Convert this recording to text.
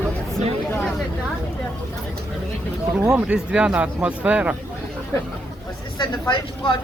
Кругом різдвяна атмосфера. Was ist denn eine Falschbrat?